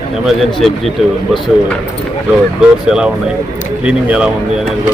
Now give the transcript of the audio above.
Emergency exit బస్సులో doors ఎలా ఉన్నాయి, క్లీనింగ్ ఎలా ఉంది అనేది కూడా.